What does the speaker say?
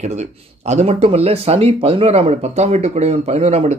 அது மட்டுமல்ல, சனி 11ஆம் இடம், 10ஆம் வீட்டுக்குடையவன் 11ஆம் இடத்தில்.